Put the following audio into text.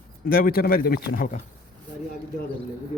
দেওয়া হচ্ছে না, বাড়িতে মিচ্ছে না হালকা। গাড়ি আগে দেওয়া যাবে না।